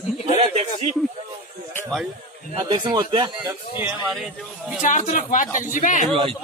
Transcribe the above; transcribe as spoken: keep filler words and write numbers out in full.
अरे अध्यक्ष जी, अध्यक्ष महोदय विचार तो रखवा अध्यक्ष जी।